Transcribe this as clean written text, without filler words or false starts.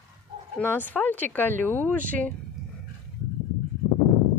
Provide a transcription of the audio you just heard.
На асфальті калюжі.